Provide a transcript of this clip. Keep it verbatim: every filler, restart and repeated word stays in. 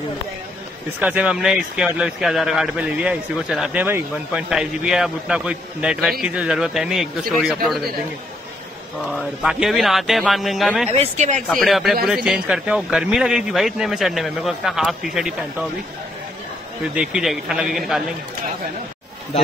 इसका सिम हमने इसके मतलब इसके आधार कार्ड पे ले लिया, इसी को चलाते हैं भाई। One point five G B है, अब उतना कोई नेट वेट की तो जरूरत है नहीं, एक दो स्टोरी अपलोड कर देंगे। और बाकी अभी नहाते हैं बाणगंगा में, कपड़े वपड़े पूरे चेंज करते हैं। और गर्मी लग रही थी भाई इतने में चढ़ने में, मेरे को लगता है half T shirt ही पहनता हूँ अभी, फिर देखी जाएगी, ठंड लगेगी निकाल लेंगे।